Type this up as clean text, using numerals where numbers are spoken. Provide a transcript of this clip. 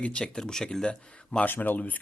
Gidecektir bu şekilde marshmallowlu bisküvi.